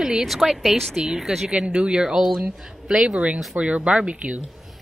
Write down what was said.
It's quite tasty because you can do your own flavorings for your barbecue.